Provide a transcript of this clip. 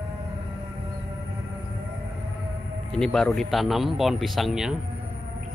Ini baru ditanam pohon pisangnya.